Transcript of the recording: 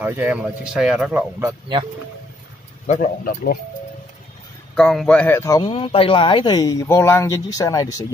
Thấy cho em là chiếc xe rất là ổn định nha, rất là ổn định luôn. Còn về hệ thống tay lái thì vô lăng trên chiếc xe này được sử